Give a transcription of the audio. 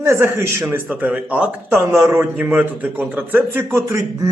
Незахищений статевий акт та народні методи контрацепції, котрі.